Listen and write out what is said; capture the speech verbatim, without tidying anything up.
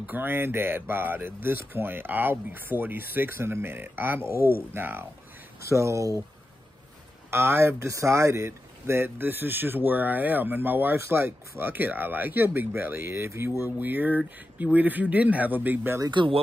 Granddad bod at this point. I'll be forty-six in a minute. I'm old now. So I have decided that this is just where I am. And my wife's like, fuck it, I like your big belly. If you were weird, be weird if you didn't have a big belly, because what